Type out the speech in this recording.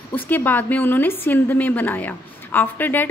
उसके बाद में उन्होंने सिंध में बनाया। After that.